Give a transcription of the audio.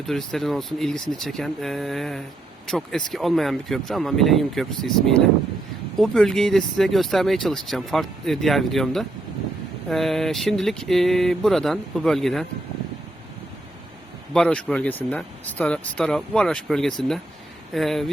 Turistlerin olsun ilgisini çeken çok eski olmayan bir köprü ama Milenyum Köprüsü ismiyle. O bölgeyi de size göstermeye çalışacağım farklı diğer videomda. Şimdilik buradan, bu bölgeden, Varoş bölgesinden, Stara Varoş bölgesinden.